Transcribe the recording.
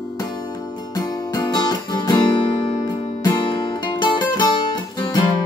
(no speech)